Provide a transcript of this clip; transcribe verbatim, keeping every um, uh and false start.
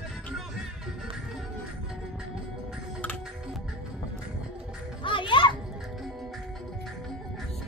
Oh yeah?